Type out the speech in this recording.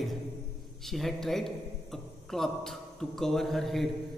She had tied a cloth to cover her head.